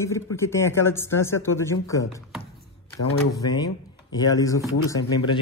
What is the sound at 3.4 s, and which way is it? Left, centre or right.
A man's voice, centre.